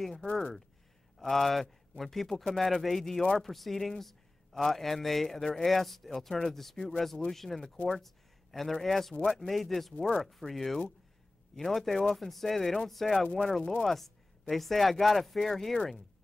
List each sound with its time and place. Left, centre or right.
0.0 s a man's voice: centre
0.3 s speech: left
1.3 s a man's voice: centre
7.6 s speech: left
8.0 s a sound: centre
8.8 s speech: centre
9.2 s speech: left
9.5 s speech: centre
9.9 s speech: left
10.5 s a man's voice: centre